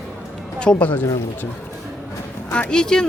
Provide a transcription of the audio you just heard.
초음파 사진하는 거지. 아, 이 지역.